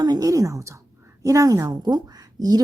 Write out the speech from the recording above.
1이 나오죠. 1항이 나오고 2를